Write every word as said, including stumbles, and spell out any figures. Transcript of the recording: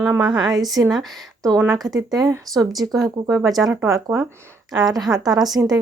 ᱢᱟ ᱦᱟᱸᱜ ᱤᱥᱤᱱᱟ, ᱛᱚ ᱚᱱᱟ ᱠᱷᱟᱹᱛᱤᱨ ᱛᱮ ᱥᱚᱵᱽᱡᱤ ᱠᱚ ᱦᱟᱹᱠᱩ ᱠᱚᱭ ᱵᱟᱡᱟᱨ ᱦᱚᱴᱚᱣᱟᱜ ᱠᱚᱣᱟ᱾ ᱟᱨ ᱦᱟᱸᱜ ᱛᱟᱨᱟᱥᱤᱧ ᱛᱮ।